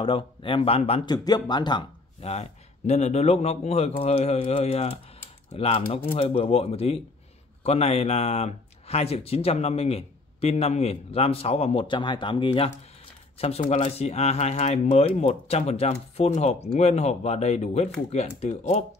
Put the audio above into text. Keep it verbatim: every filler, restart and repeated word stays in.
Đâu, em bán bán trực tiếp, bán thẳng. Đấy. Nên là đôi lúc nó cũng hơi hơi hơi hơi làm nó cũng hơi bừa bộn một tí. Con này là hai triệu chín trăm năm mươi nghìn, pin năm nghìn, RAM sáu và một trăm hai mươi tám gi ga bai nhá. Samsung Galaxy A hai hai mới một trăm phần trăm, full hộp, nguyên hộp và đầy đủ hết phụ kiện từ ốp.